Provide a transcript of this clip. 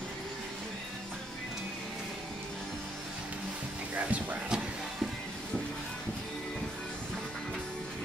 I grab his bridle.